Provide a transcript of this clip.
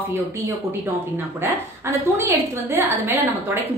காஃபியோ டீயோ கொட்டிட்டோம் அப்படின்னா கூட அந்த துணியை எடுத்துட்டு வந்து அது மேல நம்ம துடைக்கும்.